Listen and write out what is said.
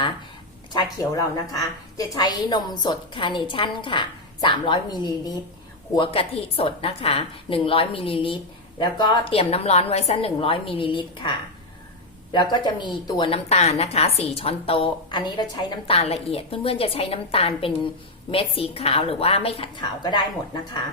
ชาเขียวเรานะคะ จะใช้นมสดคาร์เนชั่นค่ะ 300 มิลลิลิตร หัวกะทิสดนะคะ 100 มิลลิลิตร แล้วก็เตรียมน้ำร้อนไว้สัก100 มิลลิลิตรค่ะ แล้วก็จะมีตัวน้ำตาลนะคะ 4 ช้อนโต๊ะ อันนี้เราใช้น้ำตาลละเอียด เพื่อนๆจะใช้น้ำตาลเป็นเม็ดสีขาวหรือว่าไม่ขัดขาวก็ได้หมดนะคะ